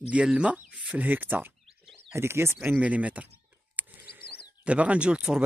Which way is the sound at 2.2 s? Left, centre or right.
Right.